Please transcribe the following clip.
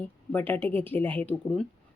बटाटे घेतलेले आहेत उकडून.